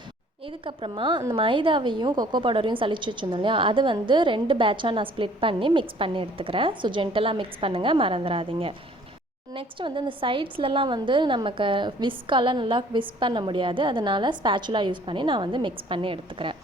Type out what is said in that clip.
இதுக்கப்புறமா அந்த மைதாவையும் கொக்கோ பவுடரையும் சலிச்சு வச்சிருந்தோம் இல்லையா, அது வந்து ரெண்டு பேட்சாக நான் ஸ்ப்ளிட் பண்ணி மிக்ஸ் பண்ணி எடுத்துக்கிறேன். ஸோ ஜென்டலாக மிக்ஸ் பண்ணுங்கள், மறந்துடாதீங்க. நெக்ஸ்ட் வந்து அந்த சைட்ஸ்லலாம் வந்து நமக்கு விஸ்காலாம் நல்லா விஸ்க் பண்ண முடியாது, அதனால் ஸ்பேச்சுலா யூஸ் பண்ணி நான் வந்து மிக்ஸ் பண்ணி எடுத்துக்கிறேன்.